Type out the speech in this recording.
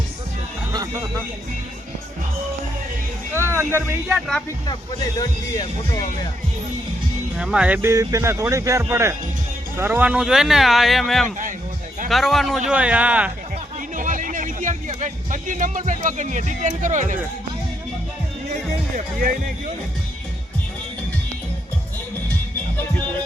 અંદર બેહી જા, ટ્રાફિક ના બધે દંડ લઈએ ખોટો હવે. એમાં એબીવીપી ને થોડી ફેર પડે, કરવાનું જ હોય ને. આ એમ એમ કરવાનું જ હોય, હા. ઇનોવા લઈને વિદ્યાર્થી બધી નંબર પ્લેટ વગરની, ડિટેન કરો એને. પીઆઈ ને કયો ને.